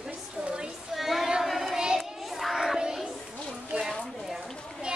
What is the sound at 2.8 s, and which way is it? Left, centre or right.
Child singing, centre.